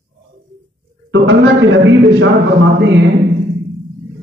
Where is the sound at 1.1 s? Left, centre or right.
Right.